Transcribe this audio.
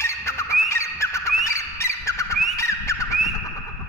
(no speech)